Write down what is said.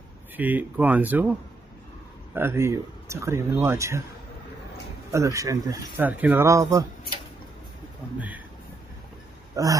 في غوانزو. هذه تقريبا الواجهة. هذا وش عنده، تاركين أغراضه.